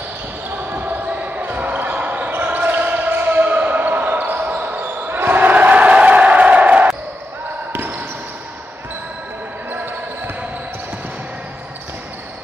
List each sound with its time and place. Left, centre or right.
0.7 s basketball bounce: right
7.7 s basketball bounce: right
9.7 s basketball bounce: right